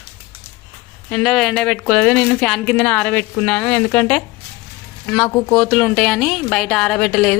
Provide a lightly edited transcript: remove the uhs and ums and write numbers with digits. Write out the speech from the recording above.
ఎండలో ఎండబెట్టుకోలేదు, నేను ఫ్యాన్ కిందనే ఆరబెట్టుకున్నాను. ఎందుకంటే మాకు కోతులు ఉంటాయని బయట ఆరబెట్టలేదు.